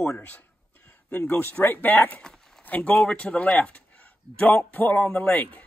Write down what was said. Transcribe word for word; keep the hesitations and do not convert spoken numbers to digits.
Quarters. Then go straight back and go over to the left. Don't pull on the leg.